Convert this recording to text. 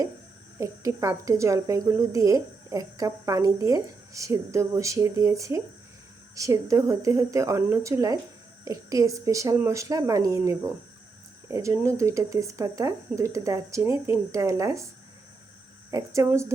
একটি পাত্রে জলপাইগুলো দিয়ে 1 কাপ পানি দিয়ে সেদ্ধ বসিয়ে দিয়েছি। সেদ্ধ হতে হতে অন্য চুলায় একটি স্পেশাল মশলা বানিয়ে নেব। এজন্য 2টা তেজপাতা, 2টা দারচিনি, 3টা এলাচ, 1 চামচ।